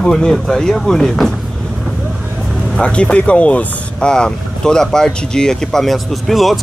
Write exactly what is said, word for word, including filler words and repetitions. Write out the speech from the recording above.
Bonito, aí é bonito. Aqui ficam os, ah, toda a parte de equipamentos dos pilotos.